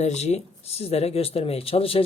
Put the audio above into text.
Enerjiyi sizlere göstermeye çalışacağım.